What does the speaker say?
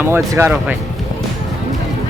મોજ કરો ભાઈ.